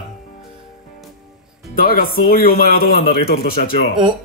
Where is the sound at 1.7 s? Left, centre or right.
Left.